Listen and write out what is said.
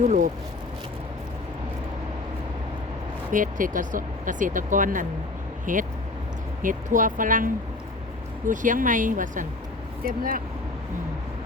ยุโรป เพจเกษตรกรนั่นเห็ดถั่วฝรั่ง อยู่เชียงใหม่ว่าซั่น เต็มแล้ว อืม